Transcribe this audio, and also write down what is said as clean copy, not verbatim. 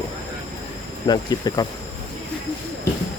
นั่งจิบไปก่อน.